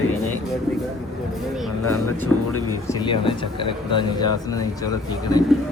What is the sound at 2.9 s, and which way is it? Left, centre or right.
Speech, centre.